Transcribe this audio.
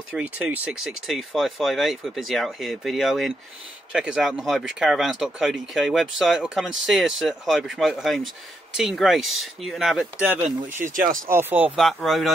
32 662 558 if we're busy out here videoing. Check us out on the highbushcaravans.co.uk website, or come and see us at Highbush Motorhomes, Teen Grace, Newton Abbot, Devon, which is just off of that road.